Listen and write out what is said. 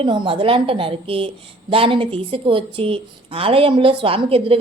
మొదలంట నరికి దానిని తీసుకువచ్చి ఆలయంలో స్వామికి ఎదురుగా.